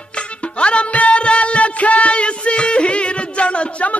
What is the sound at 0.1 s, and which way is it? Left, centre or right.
Music, left.